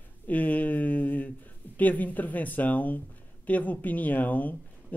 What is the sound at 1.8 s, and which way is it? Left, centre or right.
Speech, left.